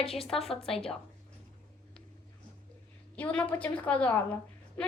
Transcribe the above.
Саша це я. І вона потім сказала, ну.